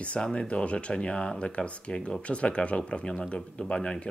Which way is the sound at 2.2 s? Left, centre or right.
Left.